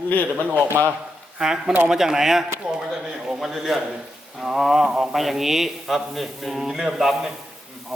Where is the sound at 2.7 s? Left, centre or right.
Centre.